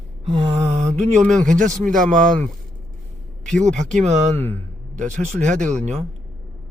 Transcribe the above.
눈이 오면 괜찮습니다만 비로 바뀌면 철수를 해야 되거든요.